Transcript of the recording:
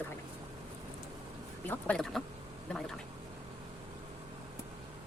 လုပ်ထားလိုက်မယ်ပြီးတော့ဟိုဘက်လည်းလုပ်ထားမယ်နော်ဒီဘက်မှာလည်းလုပ်ထားမယ်။